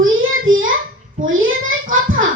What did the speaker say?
দিয়ে বলিয়ে দেয় কথা।